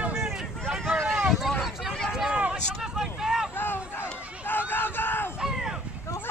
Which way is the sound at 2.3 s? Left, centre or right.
Right.